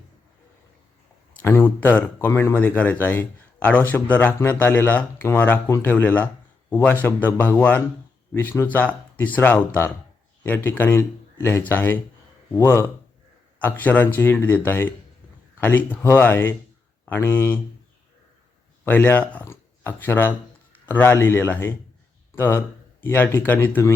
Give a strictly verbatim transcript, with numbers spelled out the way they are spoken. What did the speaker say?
आणि उत्तर कॉमेंटमध्ये करायचं आहे. आडवा शब्द राखण्यात आलेला किंवा राखून ठेवलेला, उभा शब्द भगवान विष्णूचा तिसरा अवतार या ठिकाणी लिहायचा आहे व अक्षरांची हिंट देत आहे. खाली ह आहे आणि पहिल्या अक्षरात रा लिहिलेला आहे. तर या ठिकाणी तुम्ही.